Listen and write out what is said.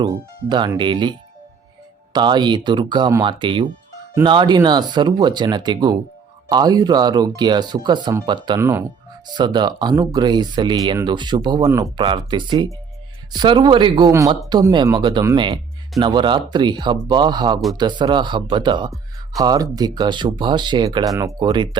ದಾಂಡೇಲಿ. ತಾಯಿ ದುರ್ಗಾ ಮಾತೆಯು ನಾಡಿನ ಸರ್ವ ಜನತೆಗೂ ಆಯುರಾರೋಗ್ಯ ಸುಖ ಸಂಪತ್ತನ್ನು ಸದಾ ಅನುಗ್ರಹಿಸಲಿ ಎಂದು ಶುಭವನ್ನು ಪ್ರಾರ್ಥಿಸಿ, ಸರ್ವರಿಗೂ ಮತ್ತೊಮ್ಮೆ ಮಗದೊಮ್ಮೆ ನವರಾತ್ರಿ ಹಬ್ಬ ಹಾಗೂ ದಸರಾ ಹಬ್ಬದ ಹಾರ್ದಿಕ ಶುಭಾಶಯಗಳನ್ನು ಕೋರಿದ್ದಾರೆ.